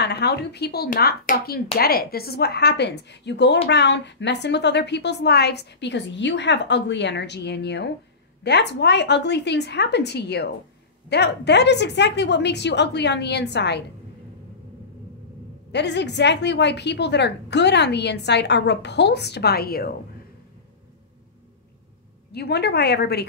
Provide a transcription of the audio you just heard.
How do people not fucking get it? This is what happens. You go around messing with other people's lives because you have ugly energy in you. That's why ugly things happen to you. That is exactly what makes you ugly on the inside. That is exactly why people that are good on the inside are repulsed by you. You wonder why everybody